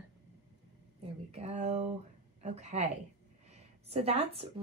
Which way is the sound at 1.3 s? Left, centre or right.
Centre.